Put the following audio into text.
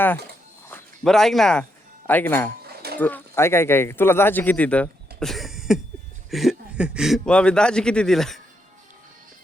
बरं ऐक ना, ऐक ना तू, ऐक ऐक ऐक, तुला 10ची किती तर बाबी 10ची किती दिला?